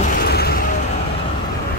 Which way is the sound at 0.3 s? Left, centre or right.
Left.